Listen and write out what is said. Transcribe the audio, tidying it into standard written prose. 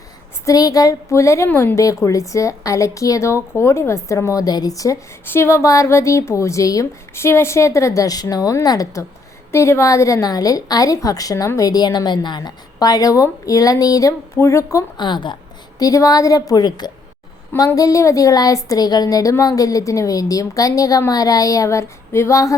സ്ത്രീകൾ പുലരും മുൻപേ കുളിച്ച് അലക്കിയതോ കോടി വസ്ത്രമോ ധരിച്ച് ശിവപാർവതി പൂജയും ശിവക്ഷേത്ര ദർശനവും നടത്തും. തിരുവാതിര നാളിൽ അരിഭക്ഷണം വെടിയണമെന്നാണ്. പഴവും ഇളനീരും പുഴുക്കും ആകാം. തിരുവാതിര പുഴുക്ക്. മംഗല്യവതികളായ സ്ത്രീകൾ നെടുമാംഗല്യത്തിനു വേണ്ടിയും കന്യകമാരായ അവർ വിവാഹ.